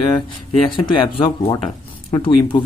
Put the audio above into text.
reaction to absorb water to improve.